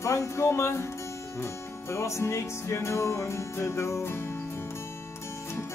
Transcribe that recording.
Van komen, er was niks genoeg te doen.